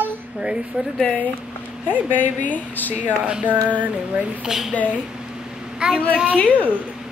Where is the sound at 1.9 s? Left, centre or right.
Left.